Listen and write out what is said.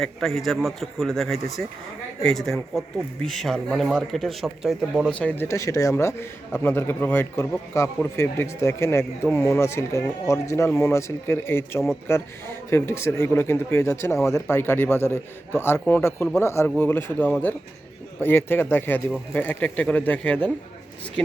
একটা হিজাব মাত্র খুলে দেখাইতেছে। এই যে দেখেন কত বিশাল, মানে মার্কেটের সবচাইতে বড় সাইজ যেটা, সেটাই আমরা আপনাদেরকে প্রোভাইড করব। কাপড় ফেব্রিক্স দেখেন একদম মোনা সিল্ক এবং অরিজিনাল মোনা সিল্কের এই চমৎকার ফেব্রিক্সের এইগুলো কিন্তু পেয়ে যাচ্ছেন আমাদের পাইকারি বাজারে। তো আর কোনোটা খুলবো না, আর ওগুলো শুধু আমাদের ইয়ের থেকে দেখিয়ে দিব। একটা একটা করে দেখিয়ে দেন। স্ক্রিন।